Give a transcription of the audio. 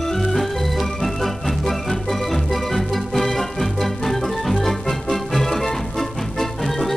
(no speech)